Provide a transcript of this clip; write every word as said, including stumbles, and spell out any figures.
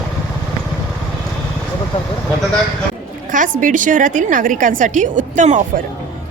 मतदान. खास बीड शहरातील नागरिकांसाठी उत्तम ऑफर.